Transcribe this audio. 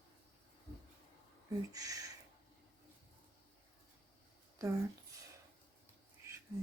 3, 4.